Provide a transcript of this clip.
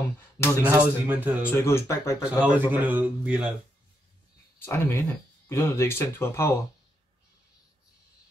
Non-existent. So how is he meant to? So it goes back, back, back, back, So how is he back, back. gonna be alive? It's anime, innit? We don't know the extent to her power.